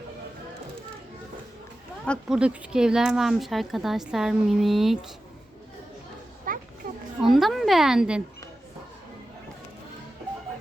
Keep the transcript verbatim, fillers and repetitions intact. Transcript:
Bak burada küçük evler varmış arkadaşlar, minik. Bak kapısı. Onu da mı beğendin?